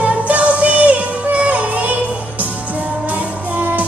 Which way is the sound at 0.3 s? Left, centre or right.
Right.